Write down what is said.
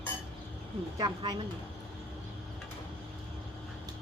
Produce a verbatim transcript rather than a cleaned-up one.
อืมจำไข่มันนี่